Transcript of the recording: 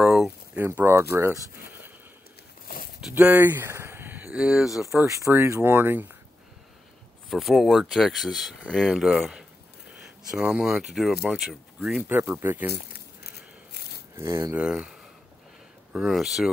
In progress. Today is the first freeze warning for Fort Worth, Texas, and so I'm going to have to do a bunch of green pepper picking, and we're going to seal.